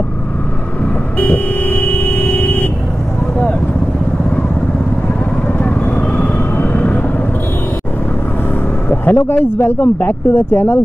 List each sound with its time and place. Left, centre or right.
1.2 s vehicle: left
5.9 s vehicle: left
6.6 s vehicle: left
9.0 s speech: left